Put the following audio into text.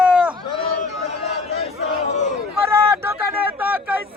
मराठों का नेता कैसा?